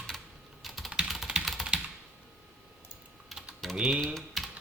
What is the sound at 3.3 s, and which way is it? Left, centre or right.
Typing, centre.